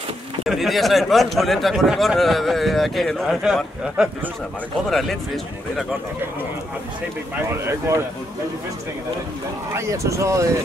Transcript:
Jamen, det er så et børnetoilet, der kunne da godt agere lokumsbrand. Det synes jeg, men der kommer der lidt fisk nu, det er da godt nok. Nej, jeg synes så.